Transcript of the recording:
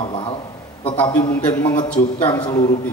Awal, tetapi mungkin mengejutkan seluruh.